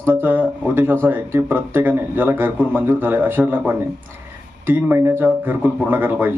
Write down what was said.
शासनाचा उद्देश असा आहे की प्रत्येकाने ज्याला घरकुल मंजूर झाले अशा लोकांनी 3 महिन्याच्या आत घरकुल पूर्ण करायला पाहिजे.